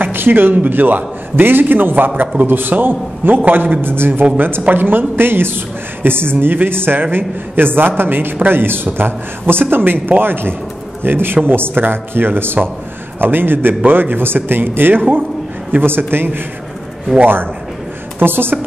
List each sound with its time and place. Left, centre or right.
0.0 s a man's voice: right